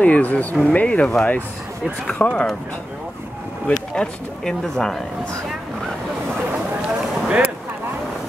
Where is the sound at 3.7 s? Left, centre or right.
Centre.